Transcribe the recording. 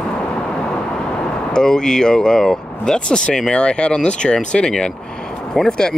OEOO. That's the same error I had on this chair I'm sitting in. Wonder if that